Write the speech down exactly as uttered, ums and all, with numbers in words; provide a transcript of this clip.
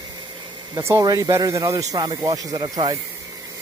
That's already better than other ceramic washes that I've tried.